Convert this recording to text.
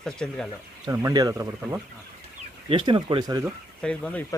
Sir, ಚಂದ್ಗಾಲು. ಚೆನ್ನಾಗಿ ಮಂಡ್ಯದ ಹತ್ರ ಬರುತ್ತಲ್ವಾ? ಎಷ್ಟು ದಿನದ ಕೋಳಿ ಸರ್ ಇದು? ಸರ್, ಇದು ಬಂದು.